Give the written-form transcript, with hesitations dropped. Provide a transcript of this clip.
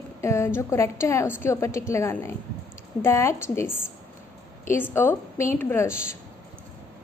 जो करेक्ट है उसके ऊपर टिक लगाना है। That this is a paint brush.